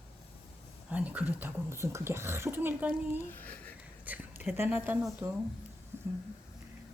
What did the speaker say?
아니, 그렇다고 무슨 그게 하루 종일 가니? 참 대단하다 너도. 응.